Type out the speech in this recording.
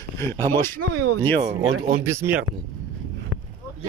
А может... Ну, его Не, он бессмертный.